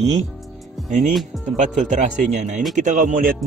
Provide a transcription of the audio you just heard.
Nah, ini tempat filter AC-nya. Nah, ini kita kalau mau lihat